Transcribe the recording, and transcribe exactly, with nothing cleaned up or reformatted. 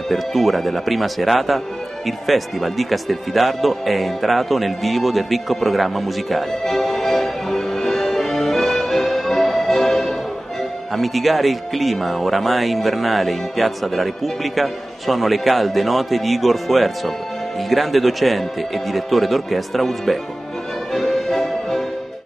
Apertura della prima serata, il Festival di Castelfidardo è entrato nel vivo del ricco programma musicale. A mitigare il clima oramai invernale in Piazza della Repubblica sono le calde note di Igor Foerzov, il grande docente e direttore d'orchestra uzbeko.